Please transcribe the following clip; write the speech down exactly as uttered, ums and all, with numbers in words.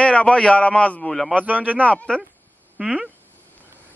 Merhaba yaramaz Buğlem. Az önce ne yaptın? Hı?